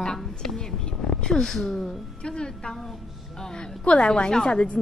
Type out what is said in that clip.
当纪念品，确实，就是当过来玩一下的纪。